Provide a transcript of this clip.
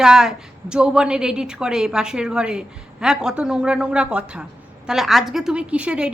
যায়, যৌবনের এডিট করে পাশের ঘরে, হ্যাঁ, কত নোংরা নোংরা কথা। তাহলে আজকে তুমি কিসের?